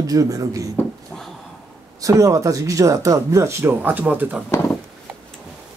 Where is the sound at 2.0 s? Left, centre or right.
Right.